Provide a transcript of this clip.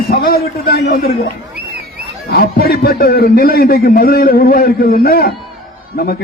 சவால் விட்டு தான் இங்க வந்திருக்கிறோம். அப்படிப்பட்ட ஒரு நிலை இன்றைக்கு மதுரையில் உருவாயிருக்கிறதுன்னா நமக்கு.